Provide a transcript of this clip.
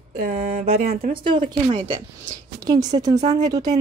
Variantimiz to'g'ri kelmaydi. Ikkinchisi, 등산해도.